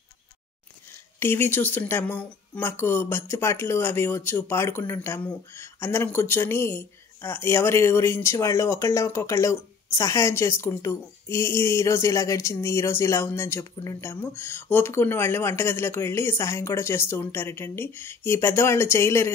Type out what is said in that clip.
TV చూస్తుంటాము, మాకు భక్తి పాటలు అవి వచ్చు, పాడుకుంటుంటాము. అందరం కూర్చొని ఎవరి గురించి వాళ్ళు ఒకళ్ళకొకళ్ళు సహాయం చేసుకుంటూ ఈరోజు ఇలా గడిచింది, ఈరోజు ఇలా ఉందని చెప్పుకుంటుంటాము. ఓపిక ఉన్న వాళ్ళు వంటగదిలోకి వెళ్ళి సహాయం కూడా చేస్తూ ఉంటారటండి. ఈ పెద్దవాళ్ళు చేయలేరు.